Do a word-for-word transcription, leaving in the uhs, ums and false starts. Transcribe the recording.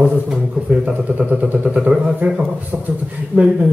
Aus meinem Kopf, immer, immer.